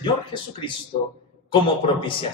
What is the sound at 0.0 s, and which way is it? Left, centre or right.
A man's voice, centre.